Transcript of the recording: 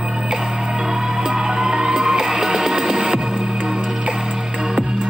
(no speech)